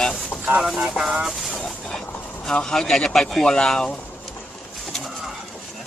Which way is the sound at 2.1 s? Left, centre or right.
Left.